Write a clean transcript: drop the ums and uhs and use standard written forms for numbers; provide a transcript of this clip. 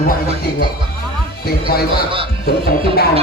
ไวจริงๆว่ะ ติดไวมาก สงสัยที่บ้าน